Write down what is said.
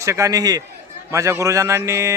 शिक्षकांनीही माझ्या गुरुजनांनी.